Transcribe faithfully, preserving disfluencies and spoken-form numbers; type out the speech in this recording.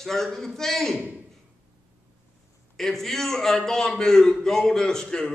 Certain things. If you are going to go to school,